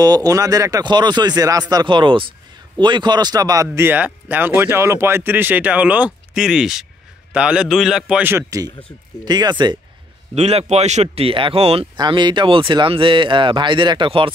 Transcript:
ওনাদের একটা খরচ হয়েছে, রাস্তার খরচ, ওই খরচটা বাদ দিয়া এখন ওইটা হলো 35, এইটা হলো 30, তাহলে 2,65,000, ঠিক আছে, 2,65,000। এখন আমি এইটা বলছিলাম যে ভাইদের একটা খরচ।